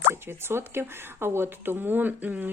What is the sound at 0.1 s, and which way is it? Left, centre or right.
A woman's voice, right.